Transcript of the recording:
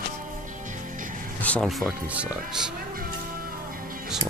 This song fucking sucks. This song